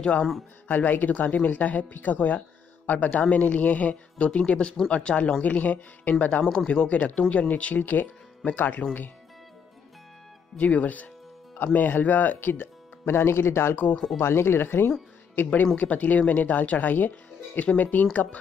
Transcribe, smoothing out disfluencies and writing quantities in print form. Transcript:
जो आम हलवाई की दुकान पे मिलता है, फीका खोया। और बादाम मैंने लिए हैं 2-3 टेबलस्पून और 4 लौंगे लिए हैं। इन बादामों को भिगो के रख दूँगी और इन्हें छील के मैं काट लूँगी। जी व्यूवर्स, अब मैं हलवा की बनाने के लिए दाल को उबालने के लिए रख रही हूँ। एक बड़े मुँह के पतीले में मैंने दाल चढ़ाई है। इसमें मैं 3 कप